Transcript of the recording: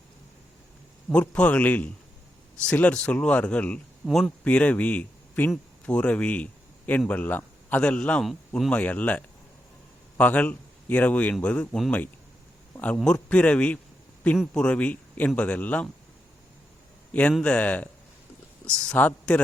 முற்பகலில் சிலர் சொல்வார்கள், முன்பிறவி பின்புறவி என்பெல்லாம். அதெல்லாம் உண்மையல்ல. பகல் இரவு என்பது உண்மை. முற்பிறவி பின்புறவி என்பதெல்லாம் எந்த சாத்திர.